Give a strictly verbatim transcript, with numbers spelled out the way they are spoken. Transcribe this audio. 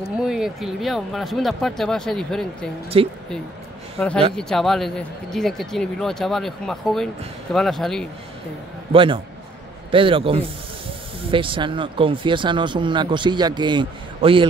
Muy equilibrado, la segunda parte va a ser diferente. ¿Sí? Sí. Van a salir chavales, dicen que tiene Bilbao chavales más jóvenes que van a salir. Sí. Bueno, Pedro, confiésanos, confiésanos una cosilla que hoy el